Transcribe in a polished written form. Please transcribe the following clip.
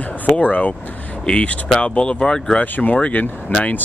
40 East Powell Boulevard, Gresham, Oregon, 9.